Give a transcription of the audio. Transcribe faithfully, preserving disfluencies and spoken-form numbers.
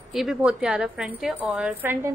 ये भी बहुत प्यारा फ्रंट है और फ्रंट।